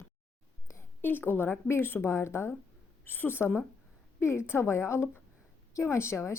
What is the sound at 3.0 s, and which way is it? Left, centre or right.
Speech, left.